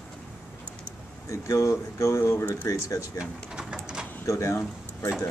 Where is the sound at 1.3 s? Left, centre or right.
Left.